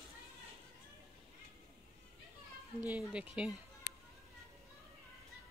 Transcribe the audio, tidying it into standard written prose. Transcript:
ये देखिए।